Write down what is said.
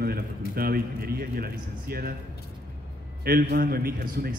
De la Facultad de Ingeniería y a la licenciada Elba Noemí Gersuna.